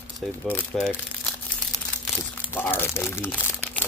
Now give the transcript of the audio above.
Save the bonus pack. Bar, baby.